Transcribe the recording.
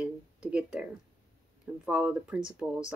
To get there and follow the principles.